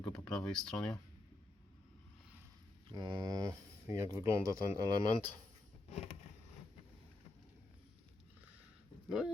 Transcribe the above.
Po prawej stronie. Jak wygląda ten element. No i